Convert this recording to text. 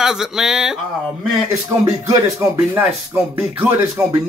How's it, man? Oh, man, it's gonna be good. It's gonna be nice. It's gonna be good. It's gonna be